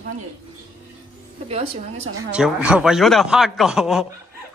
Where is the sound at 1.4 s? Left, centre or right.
Centre.